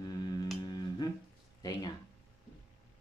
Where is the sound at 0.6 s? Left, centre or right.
Centre.